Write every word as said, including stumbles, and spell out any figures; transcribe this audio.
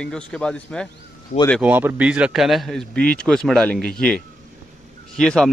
उसके बाद इसमें वो देखो वहाँ पर बीज रखा है ना, इस बीज को इसमें डालेंगे, ये ये सामने।